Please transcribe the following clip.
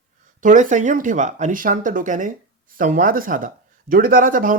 थोडे संयम ठेवा आणि शांत डोक्याने संवाद साधा. जोडीदाराच्या भावना.